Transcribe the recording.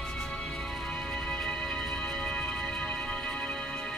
(no speech)